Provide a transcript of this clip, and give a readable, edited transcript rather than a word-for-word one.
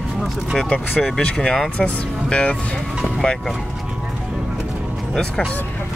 Tai toksai biškį niuansas, bet baika. Viskas.